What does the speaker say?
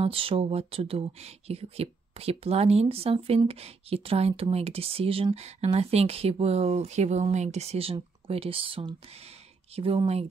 Not sure what to do. He planning something, he trying to make decision, and I think he will make decision very soon. He will make.